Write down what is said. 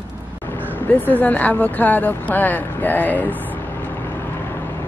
This is an avocado plant, guys.